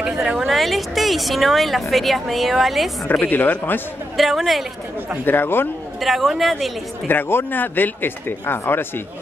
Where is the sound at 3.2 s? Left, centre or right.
Left.